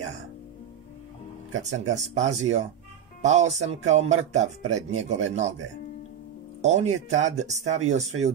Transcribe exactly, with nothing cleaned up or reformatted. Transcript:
Ja. Kad sam ga spazio, pao sam kao mrtav pred njegove noge. On je tad stavio svoju